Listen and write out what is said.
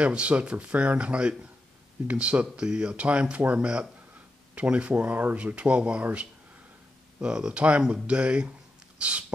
Have it set for Fahrenheit. You can set the time format, 24 hours or 12 hours. The time of day,